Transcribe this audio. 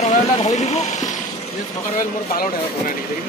ঢালি দিব। সকাল মোর ভালো।